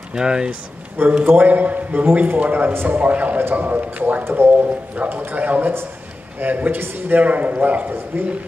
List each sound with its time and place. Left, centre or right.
0.1 s speech: centre
1.2 s a man's voice: right
2.7 s a man's voice: right
3.0 s a man's voice: right
8.1 s a man's voice: right